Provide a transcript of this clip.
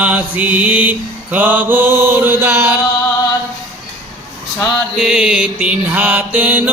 মাঝি খবরদার, 3.5 হাত।